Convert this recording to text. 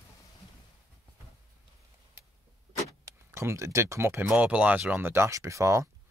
It did come up immobiliser on the dash before.